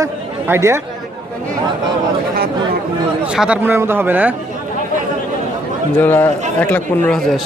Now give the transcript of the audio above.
Idea 7-8 মনের মতো হবে না? জোড়া 1,15,000।